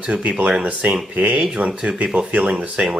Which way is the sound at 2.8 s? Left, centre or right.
Right.